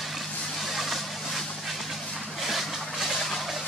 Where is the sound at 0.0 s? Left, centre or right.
Centre.